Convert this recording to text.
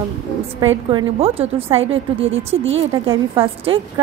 Spread করে নেব। চতুর সাইডও একটু দিয়ে দিচ্ছি। দিয়ে এটাকে আমি ফার্স্টে